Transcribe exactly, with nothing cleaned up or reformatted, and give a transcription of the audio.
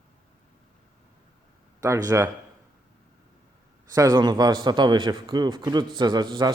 Także sezon warsztatowy się wkrótce zacznie.